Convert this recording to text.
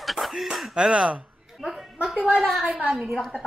Ano? Magtiwala ka kay mami, di ba kita.